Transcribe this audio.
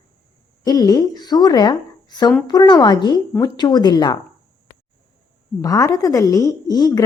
ಇಲ್ಲಿ ಸೂರ್ಯ ಸಂಪೂರ್ಣವಾಗಿ ಮುಚ್ಚುವುದಿಲ್ಲ. ಭಾರತದಲ್ಲಿ ಈ.